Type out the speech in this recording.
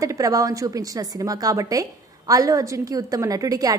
ప్రభావం చూపించిన సినిమా కాబట్టే అల్లు అర్జున్ కి ఉత్తమ నటుడి.